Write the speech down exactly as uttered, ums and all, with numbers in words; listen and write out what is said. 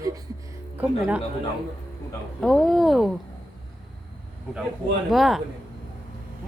คุ้มเลยเนาะ หูดังหูดัง โอ้ หูดัง บ่